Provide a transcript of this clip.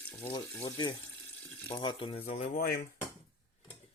Води багато не заливаємо.